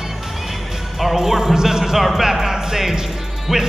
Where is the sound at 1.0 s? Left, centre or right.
Centre.